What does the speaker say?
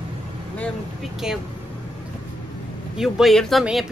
É muito pequeno. E o banheiro também é